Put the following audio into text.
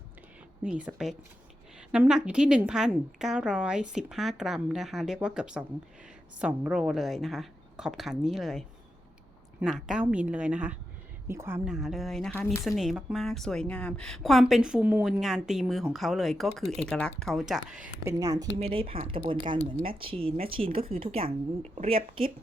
นี่สเปค น้ำหนักอยู่ที่ 1,915 กรัมนะคะ เรียกว่าเกือบ2โลเลยนะคะ ขอบขันนี้เลย หนา 9 มิลเลยนะคะ มีความหนาเลยนะคะ มีเสน่ห์มากๆ สวยงาม ความเป็น full moon งานตีมือของเขาเลยก็คือเอกลักษณ์เขาจะเป็นงานที่ไม่ได้ผ่านกระบวนการเหมือน machine machine ก็คือทุกอย่างเรียบกริบ